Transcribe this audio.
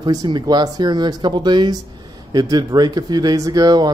Replacing the glass here in the next couple days. It did break a few days ago.